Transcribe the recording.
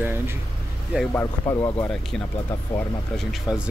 Grande. E aí o barco parou agora aqui na plataforma pra gente fazer.